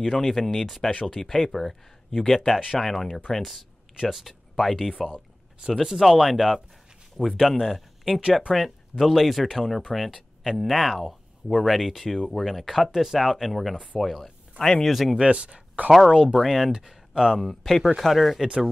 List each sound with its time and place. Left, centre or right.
0.0 s speech: centre
4.1 s speech: centre
5.6 s speech: centre
8.2 s speech: centre
9.0 s speech: centre
14.6 s speech: centre
14.9 s speech: centre
15.1 s speech: right
16.1 s speech: right
16.3 s speech: centre
17.4 s speech: centre